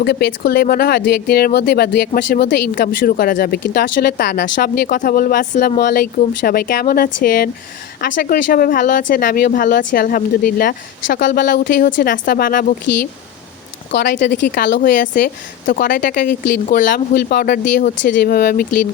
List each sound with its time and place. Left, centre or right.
0.0 s speech: left
13.9 s speech: left